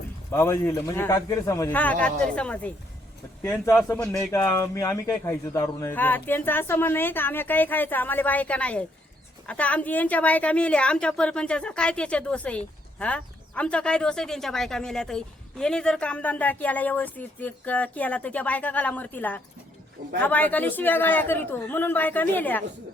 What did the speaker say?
बाबाजी hill म्हणजे कातकरी समाजाचे. हा, कातकरी समाज आहे. त्यांचं असं म्हणणं आहे का आम्ही काय खायचं दारू नाही? हा, त्यांचं असं म्हणणं आहे का आम्ही काही खायचं, आम्हाला बायका नाही आहे. आता आमची यांच्या बायका मेल्या, आमच्या परपंचाचा काय त्याच्या दोष आहे? हा, आमचा काय दोष आहे त्यांच्या बायका मेल्या तर? यांनी जर कामधंदा केला व्यवस्थित ते केला तर त्या बायका काला मरतीला? हा बायकाला शिव्या गाळ्या करीतो म्हणून बायका मेल्या.